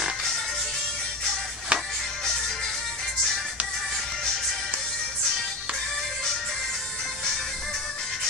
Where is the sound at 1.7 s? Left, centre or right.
Right.